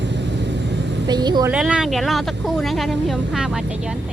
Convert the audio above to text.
สีหัวเรือลากเดี๋ยวรอสักครู่นะคะท่านผู้ชมภาพอาจจะย้อนแส